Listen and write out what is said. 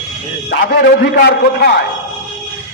তাদের অধিকার কোথায়?